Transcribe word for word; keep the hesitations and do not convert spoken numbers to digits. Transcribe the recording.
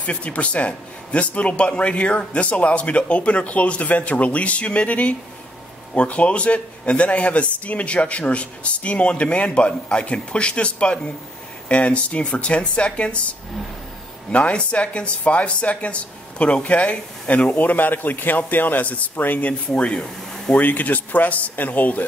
fifty percent. This little button right here, this allows me to open or close the vent to release humidity or close it, and then I have a steam injection or steam on demand button. I can push this button and steam for ten seconds, nine seconds, five seconds, put okay, and it'll automatically count down as it's spraying in for you. Or you could just press and hold it.